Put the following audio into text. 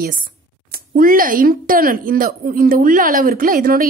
உள்ள இன்டர்னல் இந்த உள்ள அளவு இருக்குல்ல, இதனோட.